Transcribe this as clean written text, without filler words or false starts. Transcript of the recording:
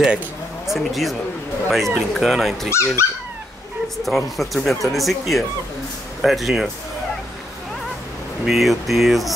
Jack, você me diz, mano? Mas brincando entre eles. Estão atormentando esse aqui, ó. Tadinho. Meu Deus do